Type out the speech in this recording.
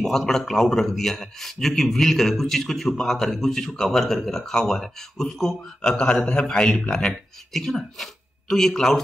बहुत बड़ा क्लाउड रख दिया है जो कि व्हील करे, कुछ चीज को छुपा करके, कुछ चीज को कवर करके रखा हुआ है, उसको कहा जाता है वाइल्ड प्लैनेट, ठीक है ना। तो ये क्लाउड।